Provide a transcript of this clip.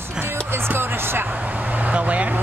Do is go to Shell. Go where?